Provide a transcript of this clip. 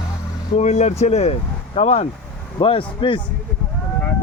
কুমিল্লার ছেলে, কামান বয়স প্লিজ।